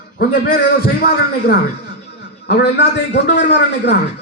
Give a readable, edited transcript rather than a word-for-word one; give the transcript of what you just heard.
கொஞ்சம் பேர் ஏதோ செய்வார்கள் நினைக்கிறார்கள், அவர்கள் எல்லாத்தையும் கொண்டு வருவார்கள் நினைக்கிறார்கள்.